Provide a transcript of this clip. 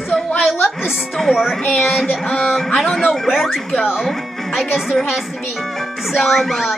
So I left the store and I don't know where to go. I guess there has to be some